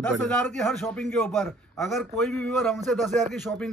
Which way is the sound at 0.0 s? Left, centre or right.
Centre.